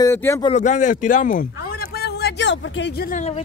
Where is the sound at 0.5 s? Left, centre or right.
Left.